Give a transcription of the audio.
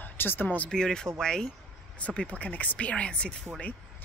Just the most beautiful way, so people can experience it fully.